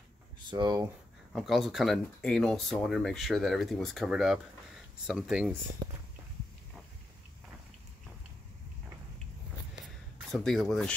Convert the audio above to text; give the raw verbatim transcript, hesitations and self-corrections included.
So I'm also kind of anal, so I wanted to make sure that everything was covered up. Some things, some things I wasn't